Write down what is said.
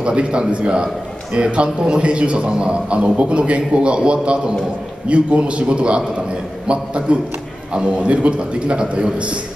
ができたんですが、担当の編集者さんは僕の原稿が終わった後も入稿の仕事があったため、全く寝ることができなかったようです。